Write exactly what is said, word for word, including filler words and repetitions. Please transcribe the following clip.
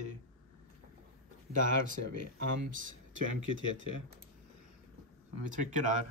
Där ser vi A M S to M Q T T. Om vi trycker där.